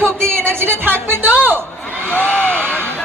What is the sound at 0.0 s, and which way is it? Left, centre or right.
Speech, right.